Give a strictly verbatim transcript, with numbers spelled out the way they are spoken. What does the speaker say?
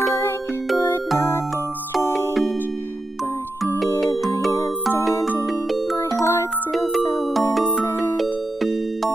I would not think strange. But here I am standing, my heart still so innocent.